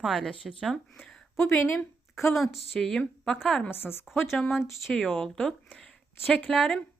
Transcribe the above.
paylaşacağım. Bu benim kılın çiçeğim. Bakar mısınız? Kocaman çiçeği oldu. Çiçeklerim.